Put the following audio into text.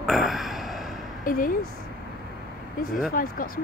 It is. This is why it's got some.